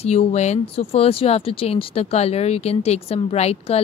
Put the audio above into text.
You win. So first you have to change the color. You can take some bright color.